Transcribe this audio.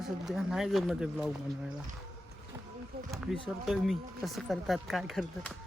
सध्या नाही जमत आहे ब्लॉग बनवायला, विसरतोय मी कसं करतात, काय करतात.